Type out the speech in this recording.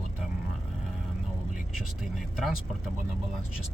Там на облік частини транспорту або на баланс частини.